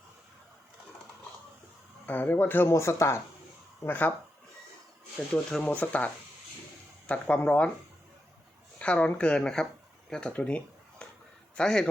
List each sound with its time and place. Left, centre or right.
2.0 s speech: left
3.8 s speech: left
5.3 s speech: centre
7.1 s speech: centre
8.8 s speech: centre
11.0 s a sound: centre
11.5 s speech: centre